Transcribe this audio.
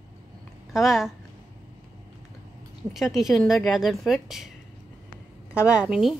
খাবা? দেখছো কি সুন্দর ড্রাগন ফ্রুট, খাবা মিনি?